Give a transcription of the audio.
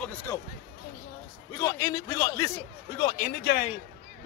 Score. We gonna end it. We gonna listen. We gonna end the game.